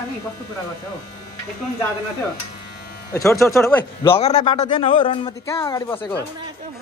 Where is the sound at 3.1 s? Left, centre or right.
Centre.